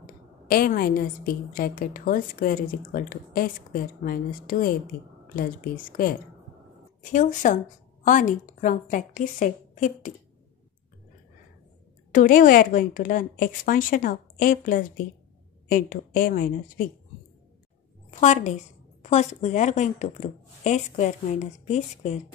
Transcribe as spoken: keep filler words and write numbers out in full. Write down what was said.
A minus b bracket whole square is equal to a square minus two a b plus b square. Few sums on it from practice set fifty. Today we are going to learn expansion of a plus b into a minus b. For this, first we are going to prove a square minus b square.